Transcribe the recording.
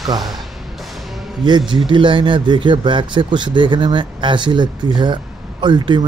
का है। ये जीटी लाइन है, देखिए बैक से कुछ देखने में ऐसी लगती है, अल्टीमेट।